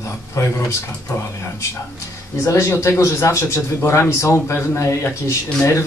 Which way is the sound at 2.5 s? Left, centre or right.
Left.